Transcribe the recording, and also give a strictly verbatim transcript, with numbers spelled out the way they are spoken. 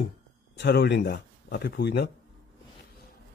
잘 어울린다. 앞에 보이나?